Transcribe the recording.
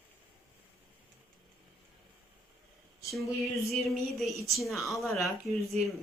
Şimdi bu 120'yi de içine alarak 120,